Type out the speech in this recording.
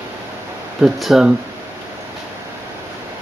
But